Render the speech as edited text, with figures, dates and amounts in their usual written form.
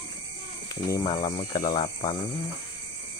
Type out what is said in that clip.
Ini malam ke-8.